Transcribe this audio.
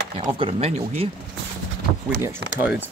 Now I've got a manual here with the actual codes.